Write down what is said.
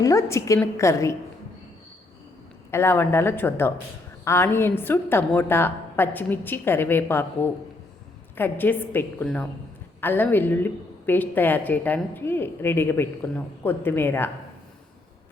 Chicken curry ఎలా వండాలో చూద్దాం. Onions, tomato, పచ్చిమిర్చి, కరివేపాకు కట్ చేసి పెట్టుకున్నాం. అల్లం వెల్లుల్లి పేస్ట్ తయారు చేయడానికి రెడీగా పెట్టుకున్నాం. కొత్తిమీర.